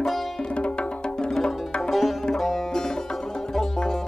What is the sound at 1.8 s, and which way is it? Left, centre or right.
Sitar, centre.